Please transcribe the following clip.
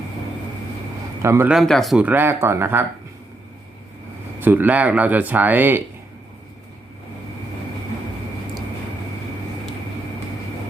เรามาเริ่มจากสูตรแรกก่อนนะครับ สูตรแรกเราจะใช้